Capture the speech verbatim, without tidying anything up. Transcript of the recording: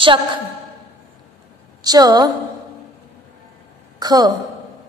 ચખ, ચ ખ.